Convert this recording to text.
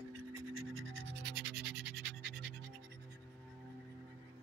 (no speech)